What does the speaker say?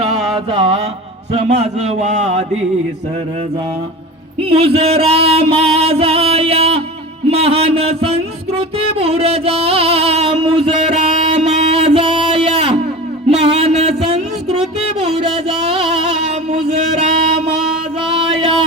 राजा समाजवादी सरजा, मुजरा माझा या महान संस्कृती बुरजा, मुजरा माझा या महान संस्कृती बुरजा, मुजरा माझा या.